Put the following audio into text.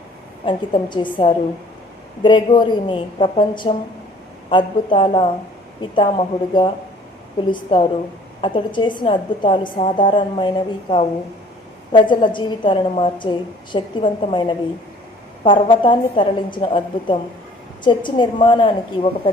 అంకితం చేశారు. గ్రెగోరీని ప్రపంచం అద్భుతాల పితామహుడుగా పిలుస్తారు. అతడు చేసిన అద్భుతాలు సాధారణమైనవి కావు. ప్రజల జీవితాలను మార్చే శక్తివంతమైనవి. పర్వతాన్ని తరలించిన అద్భుతం, చర్చి నిర్మాణానికి ఒక.